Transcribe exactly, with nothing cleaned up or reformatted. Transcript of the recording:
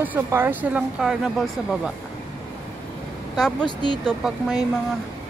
So, para silang carnival sa baba. Tapos dito, pag may mga